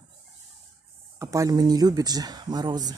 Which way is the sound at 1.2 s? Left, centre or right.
Centre.